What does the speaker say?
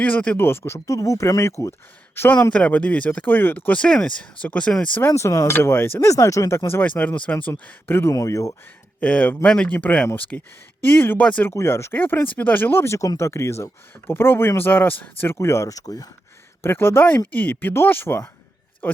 Різати доску, щоб тут був прямий кут. Що нам треба? Дивіться, такий косинець, це косинець Свенсона називається. Не знаю, що він так називається, мабуть, Свенсон придумав його. В мене Дніпроемовський. І люба циркулярочка. Я, в принципі, навіть лобзиком так різав. Попробуємо зараз циркулярочкою. Прикладаємо, і підошва.